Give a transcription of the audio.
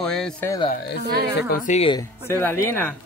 Es seda, se consigue. Sedalina.